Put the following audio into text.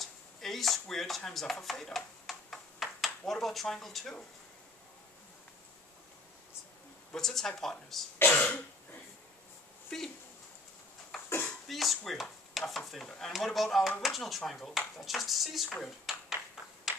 A squared times f of theta. What about triangle 2? What's its hypotenuse? B. B squared f of theta. And what about our original triangle? That's just C squared.